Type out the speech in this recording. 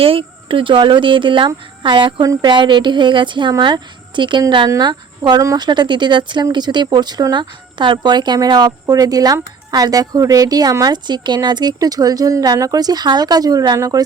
একটু জলও দিয়ে দিলাম। আর এখন প্রায় রেডি হয়ে গেছে আমার চিকেন রান্না। গরম মশলাটা দিতে যাচ্ছিলাম, কিছুতেই পড়ছিল না, তারপরে ক্যামেরা অফ করে দিলাম। আর দেখো রেডি আমার চিকেন। আজকে একটু ঝোল ঝোল রান্না করেছি, হালকা ঝোল রান্না করেছি।